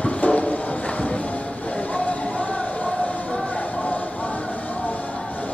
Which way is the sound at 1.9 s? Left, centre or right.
Left.